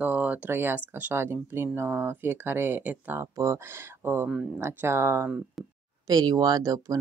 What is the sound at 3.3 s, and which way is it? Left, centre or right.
Speech, right.